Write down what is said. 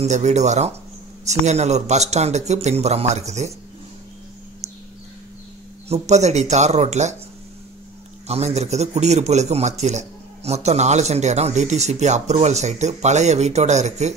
இந்த வீடு வரோம். சிங்கநல்லூர் பஸ் ஸ்டாண்டுக்கு பின்புறமாக இருக்குது. 30 அடி தார் ரோட்டில் அமைந்திருக்குது. குடியிருப்புகளுக்கு மத்தியில் மொத்தம் 4 சென்ட் இடம். DTCP approval site. பழைய வீட்டோட இருக்குது.